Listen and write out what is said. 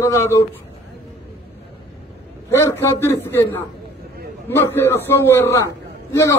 Reerkaa deriskeenna markayna soo weeraraan iyagaa.